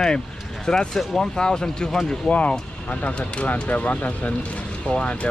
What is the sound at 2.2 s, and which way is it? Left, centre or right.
Speech, left.